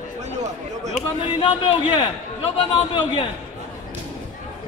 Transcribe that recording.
Jobba nu innan bågen! Jobba med armbågen!